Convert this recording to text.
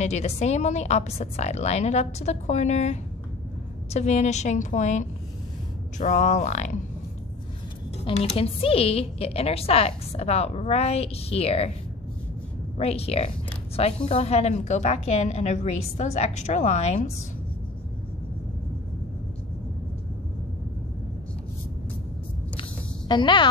To do the same on the opposite side. Line it up to the corner, to vanishing point, draw a line. And you can see it intersects about right here, right here. So I can go ahead and go back in and erase those extra lines. And now